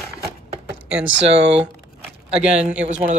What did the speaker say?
And so, again, it was one of